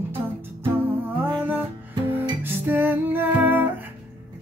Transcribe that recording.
Dun, dun, dun, dun, standing there.